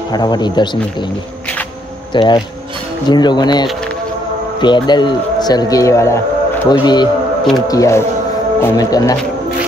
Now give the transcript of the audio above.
फटाफट इधर से निकलेंगे। तो यार जिन लोगों ने पैदल चल के ये वाला कोई भी टूर किया हो, कमेंट करना।